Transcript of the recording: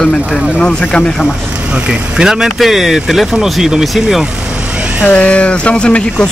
Realmente no se cambia jamás. Ok. Finalmente, teléfonos y domicilio. Estamos en México.